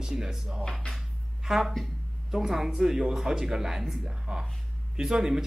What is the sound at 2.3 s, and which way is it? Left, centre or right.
Speech, centre.